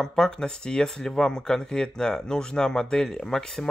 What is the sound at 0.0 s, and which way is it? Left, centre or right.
Speech, centre.